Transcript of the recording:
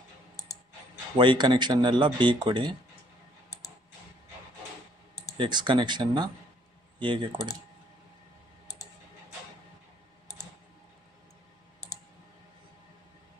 Y ಕನೆಕ್ಷನ್ನೆಲ್ಲ B ಕೊಡಿ, X ಕನೆಕ್ಷನ್ನ ಎಗೆ ಕೊಡಿ.